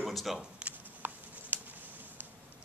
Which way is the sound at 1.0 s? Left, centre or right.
Right.